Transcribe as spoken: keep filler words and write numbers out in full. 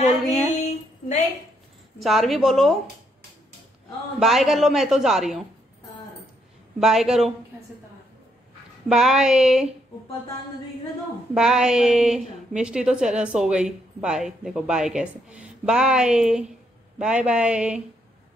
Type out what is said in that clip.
बोल रही हैं। नहीं। चारवी बोलो, बाय कर लो, मैं तो जा रही हूँ। बाय करो, बाय। ऊपर तार दिख रहे दो। बाय। मिष्टी तो चल, सो गई। बाय, देखो बाय कैसे, bye bye bye.